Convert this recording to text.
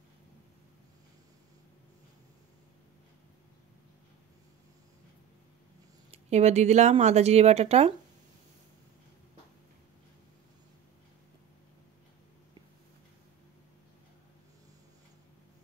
এবার দিয়ে দিলাম আদা জিরে বাটাটা।